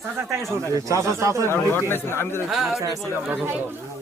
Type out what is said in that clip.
চাচা।